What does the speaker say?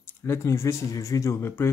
Let me visit the video.